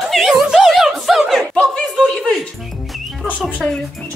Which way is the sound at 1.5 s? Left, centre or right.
Centre.